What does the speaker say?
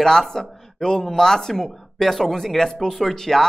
Graça. Eu, no máximo, peço alguns ingressos pra eu sortear.